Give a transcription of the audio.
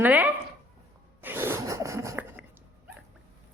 রে।